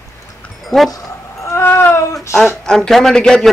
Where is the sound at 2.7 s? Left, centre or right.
Centre.